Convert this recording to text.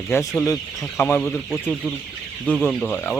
Gas হলে খামার ভিতরে প্রচুর দুর্গন্ধ হয়। আবার।